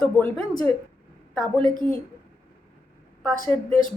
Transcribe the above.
তো বলবেন যে তা বলে কি পাশের দেশ।